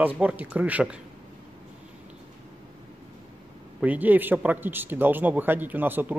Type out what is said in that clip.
Разборки крышек. По идее, все практически должно выходить у нас от